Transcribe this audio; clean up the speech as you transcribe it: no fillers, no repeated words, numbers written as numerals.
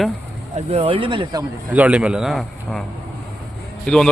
ಅದು ಹಳ್ಳಿ ಮೇಲೆ ತಗೊಂಡಿದ್ದೆ. ಇದು ಹಳ್ಳಿ ಮೇಲೆನಾ? ಹಾಂ, ಇದು ಒಂದು.